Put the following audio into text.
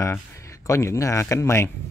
Có những cánh màn.